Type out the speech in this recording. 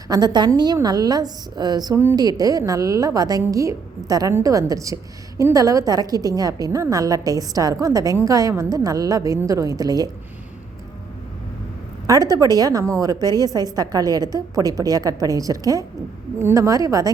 அந்த தண்ணியும் நல்லா சுண்டிட்டு நல்லா வதங்கி திரண்டு வந்துருச்சு. இந்த அளவு திறக்கிட்டிங்க அப்படின்னா நல்லா டேஸ்ட்டாக இருக்கும். அந்த வெங்காயம் வந்து நல்லா வெந்துடும் இதுலேயே. அடுத்தபடியாக நம்ம ஒரு பெரிய சைஸ் தக்காளி எடுத்து பொடி பொடியாக கட் பண்ணி வச்சுருக்கேன். இந்த மாதிரி.